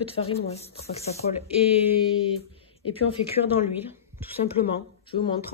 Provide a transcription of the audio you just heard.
Peu de farine, ouais, pour pas que ça colle. Et puis on fait cuire dans l'huile, tout simplement. Je vous montre.